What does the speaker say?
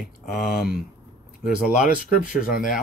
There's a lot of scriptures on that.